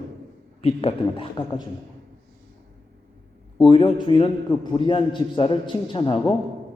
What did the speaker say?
빚 같은 거 다 깎아주는 거예요. 오히려 주인은 그 불의한 집사를 칭찬하고.